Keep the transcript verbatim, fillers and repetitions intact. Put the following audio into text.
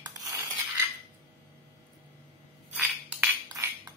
(no speech)